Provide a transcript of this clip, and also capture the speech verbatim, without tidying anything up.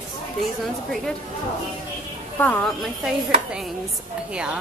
These ones are pretty good. But my favourite things here.